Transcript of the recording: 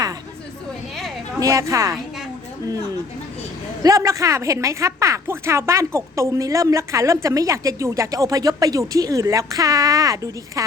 สวยๆเนี่ย เนี่ยค่ะ เริ่มแล้วค่ะ เห็นไหมคะปากพวกชาวบ้านกกตูมนี่เริ่มแล้วค่ะ เริ่มจะไม่อยากจะอยู่อยากจะอพยพไปอยู่ที่อื่นแล้วค่ะ ดูดิค่ะ